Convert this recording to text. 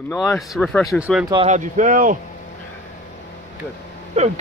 Nice, refreshing swim, Ty. How do you feel? Good. Feel